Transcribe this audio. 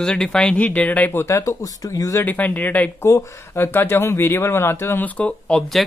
User defined ही data type होता है। तो उस user defined data type को का जब हम वेरिएबल बनाते हैं तो हम उसको ऑब्जेक्ट।